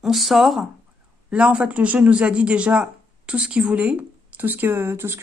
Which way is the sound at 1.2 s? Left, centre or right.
Centre.